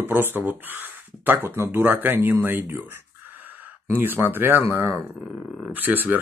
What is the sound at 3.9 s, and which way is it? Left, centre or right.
Speech, right.